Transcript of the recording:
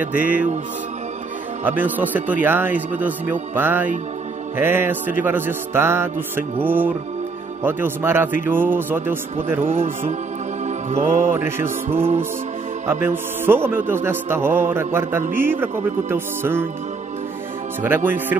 Deus. Abençoa setoriais, meu Deus e meu Pai. Resta de vários estados, Senhor. Ó Deus maravilhoso, ó Deus poderoso. Glória a Jesus. Abençoa, meu Deus, nesta hora. Guarda, livra, cobre com o teu sangue. Se houver algum enfermo,